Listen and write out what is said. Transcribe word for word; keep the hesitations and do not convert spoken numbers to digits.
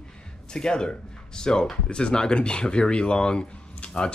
together. So this is not gonna be a very long uh,